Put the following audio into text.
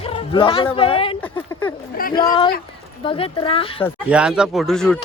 ब्लॉगला blog बघत राहा. यांचा फोटोशूट.